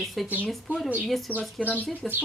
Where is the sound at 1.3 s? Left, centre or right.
Left.